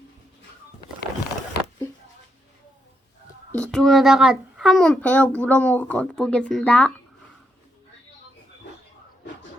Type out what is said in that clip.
이쪽에다가 한번 베어 물어 먹어 보겠습니다.